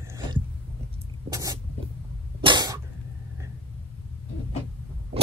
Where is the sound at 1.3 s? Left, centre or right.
Centre.